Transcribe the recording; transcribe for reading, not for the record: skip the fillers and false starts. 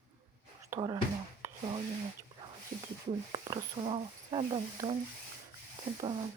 Штори не сьогодні не чіпляла, тільки тюль попрасувала в себе в домі, цепила.